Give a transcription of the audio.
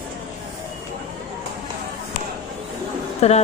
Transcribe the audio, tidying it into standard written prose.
तर.